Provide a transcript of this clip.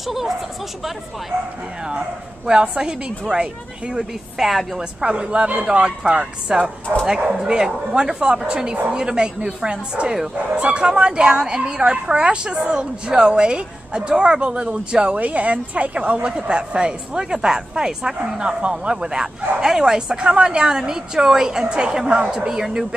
Little social butterfly. Yeah. Well, so he'd be great. He would be fabulous. Probably love the dog park. So that could be a wonderful opportunity for you to make new friends too. So come on down and meet our precious little Joey, adorable little Joey, and take him. Oh, look at that face. Look at that face. How can you not fall in love with that? Anyway, so come on down and meet Joey and take him home to be your new